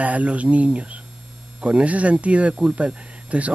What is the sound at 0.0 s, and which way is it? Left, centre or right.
Speech, right.